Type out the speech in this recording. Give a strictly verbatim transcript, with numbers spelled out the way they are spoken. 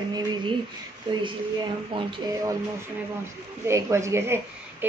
गर्मी भी थी, तो इसीलिए हम पहुँचे ऑलमोस्ट हमें पहुँचते पहुँचते एक बज गए थे।